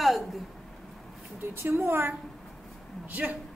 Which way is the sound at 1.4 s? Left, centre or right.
Right.